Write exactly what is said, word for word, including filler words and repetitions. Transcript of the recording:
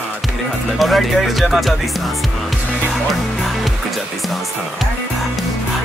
तेरे हाथ लगाने पे Alright guys, जय माता रुक जाती दी। सांस, हाँ, रुक जाती सांस, हाँ।